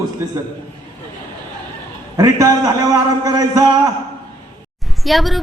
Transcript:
Bhosale sir. Retire झाल्यावर आराम करायचा. याबरोबर.